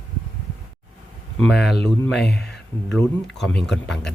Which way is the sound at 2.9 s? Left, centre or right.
Centre.